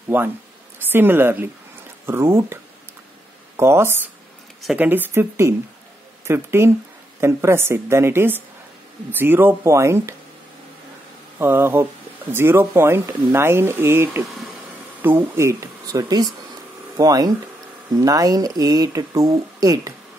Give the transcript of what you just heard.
1. Similarly, root cos, second is 15, 15, then press it, then it is 0.9828. So it is 0.9828.